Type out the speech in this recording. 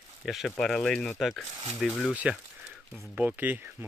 Я ще паралельно так дивлюся в боки.